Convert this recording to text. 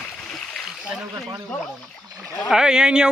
હવે અહીંયા.